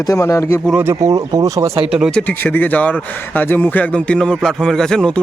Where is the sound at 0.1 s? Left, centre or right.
Left.